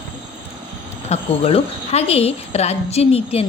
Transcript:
ಹಕ್ಕುಗಳು. ಹಾಗೆಯೇ ರಾಜ್ಯ ನೀತಿಯ.